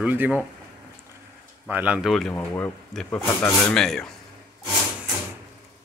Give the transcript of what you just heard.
El último. Va adelante último, después falta el del medio.